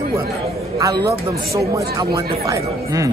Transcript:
Mayweather. I loved them so much, I wanted to fight them.